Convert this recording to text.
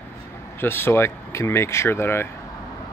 Just so I can make sure that I